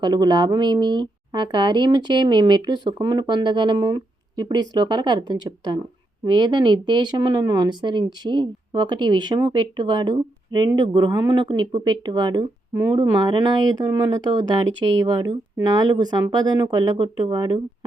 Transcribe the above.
కలుగు లాభమేమి? ఆ కార్యముచే మేమెట్లు సుఖమును పొందగలము? ఇప్పుడు ఈ శ్లోకాలకు అర్థం చెప్తాను. వేద నిర్దేశములను అనుసరించి 1 విషము పెట్టువాడు, 2 గృహమునకు నిప్పు పెట్టువాడు, 3 మారణాయుధములతో దాడి చేయువాడు, 4 సంపదను కొల్లగొట్టువాడు.